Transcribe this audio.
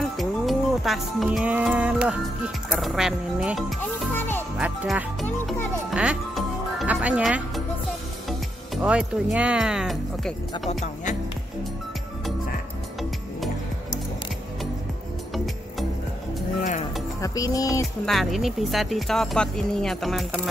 Tuh tasnya loh, ih keren ini. Wadah. Hah? Apanya? Oh, itunya. Oke, kita potong ya. Nah, iya. Nah, tapi ini sebentar, ini bisa dicopot ininya teman-teman.